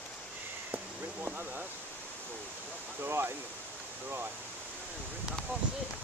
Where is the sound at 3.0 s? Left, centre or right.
Right.